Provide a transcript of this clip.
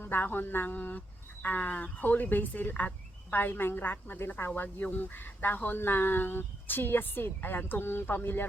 Dahon ng holy basil at by Mengrak na tinatawag yung dahon ng chia seed. Ayan, kung familiar.